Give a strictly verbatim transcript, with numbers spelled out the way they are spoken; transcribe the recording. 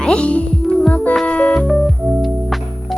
မပါ။